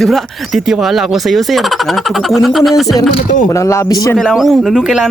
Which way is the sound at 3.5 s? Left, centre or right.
Left.